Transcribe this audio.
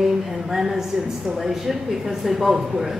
And Lena's installation, because they both were